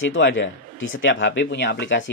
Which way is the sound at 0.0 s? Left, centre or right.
Left.